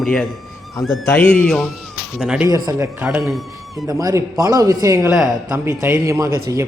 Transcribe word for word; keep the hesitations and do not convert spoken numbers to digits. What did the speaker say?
முடியாது. அந்த தைரியம், அந்த நடிகர் சங்க கடன், இந்த மாதிரி பல விஷயங்களை தம்பி தைரியமாக செய்ய.